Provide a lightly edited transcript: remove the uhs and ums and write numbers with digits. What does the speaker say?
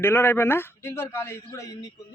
Delivery అయిపోయిందా? Delivery కాలేదు, ఇది కూడా ఇన్నికి ఉంది.